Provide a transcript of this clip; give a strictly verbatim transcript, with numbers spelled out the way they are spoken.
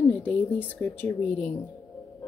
To Daily Scripture Reading.